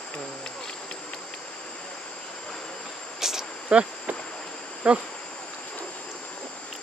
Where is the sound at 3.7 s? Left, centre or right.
Right.